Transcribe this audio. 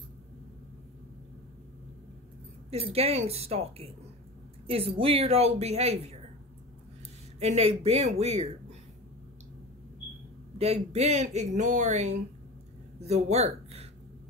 It's gang stalking. It's weirdo behavior. And they've been weird. They've been ignoring the work.